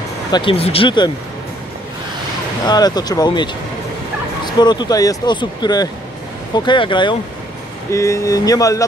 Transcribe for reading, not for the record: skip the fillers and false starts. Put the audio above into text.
Takim zgrzytem. Ale to trzeba umieć. Sporo tutaj jest osób, które w hokeja grają i niemal.